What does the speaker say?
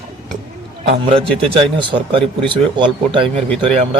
আমরা যেতে চাই না সরকারি পরিষেবা অল্প টাইমের ভিতরে আমরা।